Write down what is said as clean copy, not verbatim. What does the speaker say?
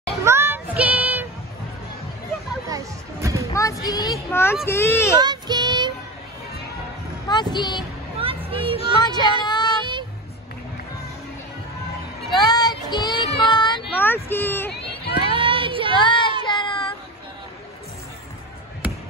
Come on, Ski! Come on, Ski! Come on, Ski! Come on, Ski! Come on, Ski! Come on, Ski! Come on, Jenna! Good, Ski! Come on! Come on, Ski! Good, Jenna!